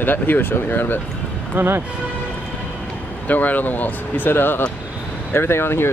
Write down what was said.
He was showing me around a bit. Oh, nice. Don't write on the walls. He said, everything on here.